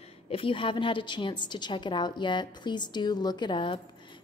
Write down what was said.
If you haven't had a chance to check it out yet, please do look it up.